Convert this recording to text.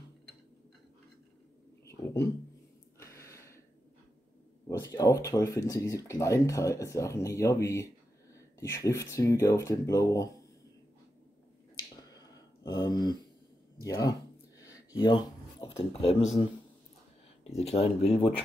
So rum. Was ich auch toll finde, sind diese kleinen Sachen hier, wie die Schriftzüge auf dem Blower. Ja, hier auf den Bremsen diese kleinen Wilwood.